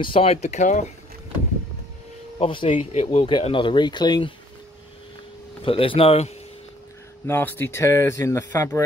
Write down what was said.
Inside the car, obviously it will get another reclean, but there's no nasty tears in the fabric.